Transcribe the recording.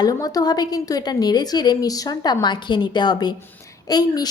ভালো মতোভাবে কিন্তু এটা নেড়ে চেড়ে মিশ্রণটা মাখিয়ে নিতে হবে। এই।